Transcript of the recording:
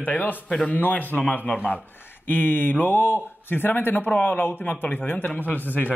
32, pero no es lo más normal. Y luego, sinceramente, no he probado la última actualización. Tenemos el S6.